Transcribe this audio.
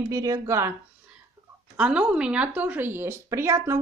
Берега. Оно у меня тоже есть. Приятно.